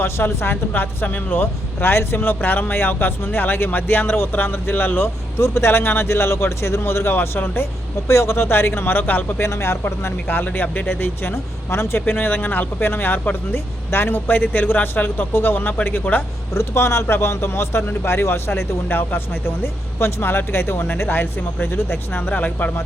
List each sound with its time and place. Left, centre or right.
0.0 s speech: left
0.7 s speech: left
5.0 s speech: left
8.0 s speech: left
9.4 s speech: left
10.0 s speech: left
12.0 s speech: left
16.6 s speech: left